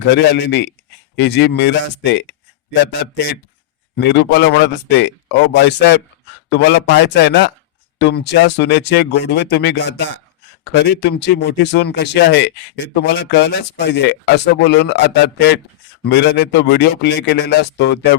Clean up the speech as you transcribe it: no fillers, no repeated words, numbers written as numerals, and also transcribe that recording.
घरी आलेली ही जी मीरा असते ती आता थेट निरूपाला म्हणत असते, अहो बाईसाहेब, तुम्हाला पाहायचं आहे ना तुमच्या सुनेचे गोडवे तुम्ही गाता, खरी तुमची मोठी सून कशी आहे हे तुम्हाला कळलंच पाहिजे. असं बोलून आता थेट मीराने तो व्हिडिओ प्ले केलेला असतो. त्या.